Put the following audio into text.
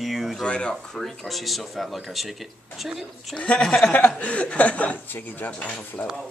Dried out creek. Oh, she's so fat. Look, I shake it. Shake it. Shake it. Shake it, drop it on the floor.